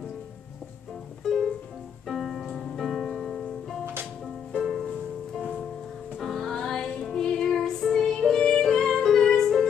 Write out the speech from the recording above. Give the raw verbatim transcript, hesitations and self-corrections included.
I hear singing and there's